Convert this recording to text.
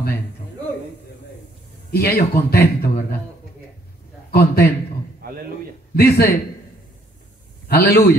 Y ellos contentos, ¿verdad? Contentos. Aleluya. Dice, aleluya.